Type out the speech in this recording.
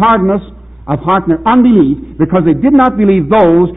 Hardness of heart and their unbelief, because they did not believe those.